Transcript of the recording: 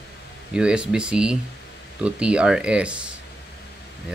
USB-C to TRS.